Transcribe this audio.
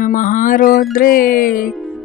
महारौद्रे।